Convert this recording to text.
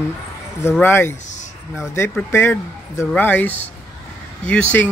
The rice. Now they prepared the rice using